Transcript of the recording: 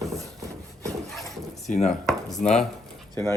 Sina zna. Sina.